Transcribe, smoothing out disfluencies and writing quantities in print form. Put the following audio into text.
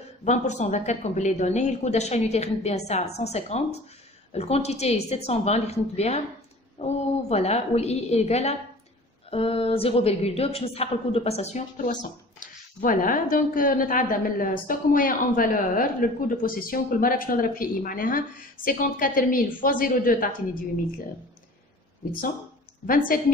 20%. نذكركم ب les données: ال coût d'achat unitaire خدمت بها ساعة 150، ال quantité 720 اللي خدمت بها، و voilà، وال i égale 0,2. باش نستحق ال coût de passation 300. Voilà, donc نتعدى من ال stock moyen en valeur لل coût de possession. كل مرة باش نضرب في i، معناها 54,000 fois 0,2 تعطيني 18,800، 27.